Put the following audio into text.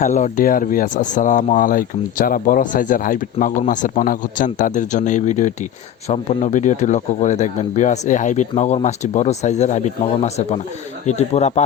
Hello dear বিয়াস, আসসালামু আলাইকুম। যারা বড় সাইজের হাইব্রিড মাগুর মাছের পোনা খুঁজছেন তাদের জন্য এই ভিডিওটি, সম্পূর্ণ ভিডিওটি লক্ষ্য করে দেখবেন। বিয়াস, এই হাইব্রিড মাগুর মাছটি বড় সাইজের হাইব্রিড মাগুর মাছের পোনা। এটি পুরা 5